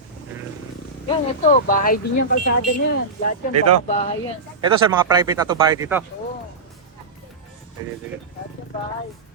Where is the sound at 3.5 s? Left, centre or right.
Right.